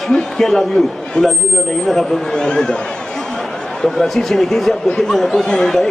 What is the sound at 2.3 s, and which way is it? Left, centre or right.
Speech, centre.